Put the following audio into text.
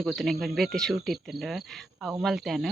ಗೊತ್ತು, ಎಂಕ್ ಒಂಜಿ ಬೇತೆ ಶೂಟ್ ಇತ್ತುಂಡು, ಅವು ಮಲ್ತೇನೆ.